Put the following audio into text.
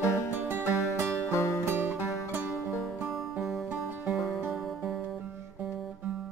(no speech)